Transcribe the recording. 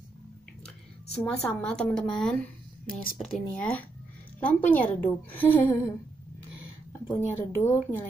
Semua sama teman-teman. Nih seperti ini ya. Lampunya redup. Lampunya redup, nyala.